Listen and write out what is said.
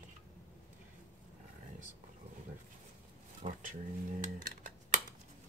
Alright, so put a little bit of water in there.